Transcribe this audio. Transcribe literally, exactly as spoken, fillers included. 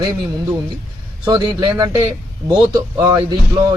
మీ ముందు ఉంది. సో దీంట్లో ఏంటంటే బోత్ దీంట్లో.